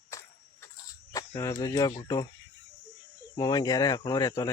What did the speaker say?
તમે જોજો, આ ઘૂંટો મોમાં ઘેરે હખણો રહેતો નહીં.